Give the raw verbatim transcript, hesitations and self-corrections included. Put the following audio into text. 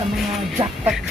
Sa mga jackpot.